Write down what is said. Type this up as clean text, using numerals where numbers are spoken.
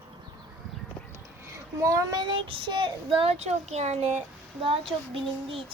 Mor menekşe daha çok bilindiği için.